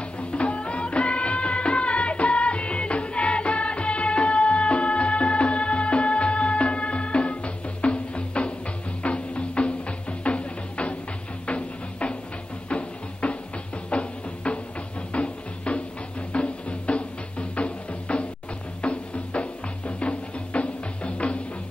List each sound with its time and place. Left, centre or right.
0.2 s music: left